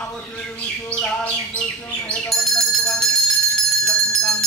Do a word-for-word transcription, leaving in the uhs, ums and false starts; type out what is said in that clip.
Lakshmikanta.